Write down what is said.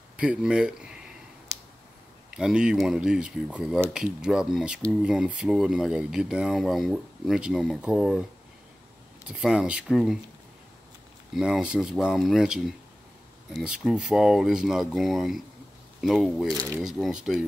Pitmat. I need one of these people because I keep dropping my screws on the floor, then I got to get down while I'm wrenching on my car to find a screw. Now since while I'm wrenching and the screw fall, it's not going nowhere. It's going to stay